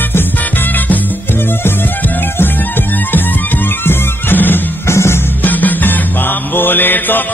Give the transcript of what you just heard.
बांबोलेचो.